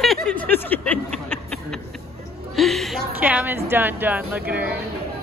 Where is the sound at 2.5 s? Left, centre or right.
Centre.